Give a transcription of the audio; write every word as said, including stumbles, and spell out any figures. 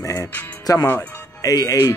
Man. Talking about A A.